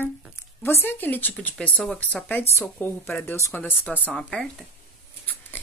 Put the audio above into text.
Você é aquele tipo de pessoa que só pede socorro para Deus quando a situação aperta?